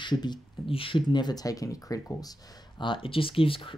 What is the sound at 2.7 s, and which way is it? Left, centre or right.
Speech, left.